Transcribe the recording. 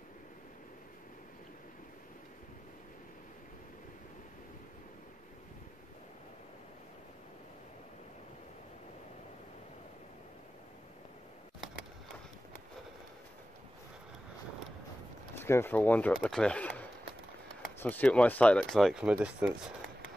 Just going for a wander up the cliff. So see what my site looks like from a distance.